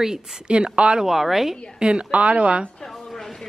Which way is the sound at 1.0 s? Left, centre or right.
Centre.